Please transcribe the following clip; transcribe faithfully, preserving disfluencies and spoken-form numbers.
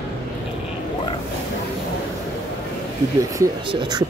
Wow. Give you a kit, a set of triple.